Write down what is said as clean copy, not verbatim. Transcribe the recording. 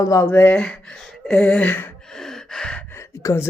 Bal ve.